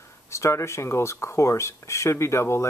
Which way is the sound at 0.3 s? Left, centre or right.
Left.